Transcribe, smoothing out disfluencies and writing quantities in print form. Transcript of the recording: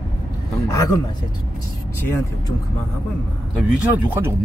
아, 그건 맞아. 지혜한테 욕 좀 그만하고 임마. 나 위진한테 욕한 적 없.